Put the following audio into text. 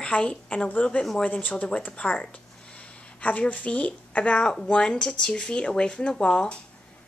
Height and a little bit more than shoulder width apart. Have your feet about 1 to 2 feet away from the wall.